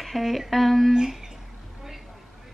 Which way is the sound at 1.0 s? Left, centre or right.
Right.